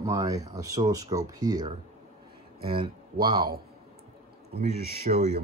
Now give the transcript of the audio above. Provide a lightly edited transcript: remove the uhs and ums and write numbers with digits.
My oscilloscope here, and wow, let me just show you.